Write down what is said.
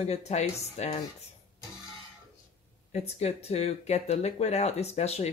A good taste, and it's good to get the liquid out, especially